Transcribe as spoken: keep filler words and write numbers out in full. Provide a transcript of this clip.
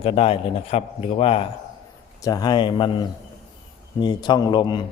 ก็ได้เลยนะครับ หรือว่า จะให้มัน มีช่องลม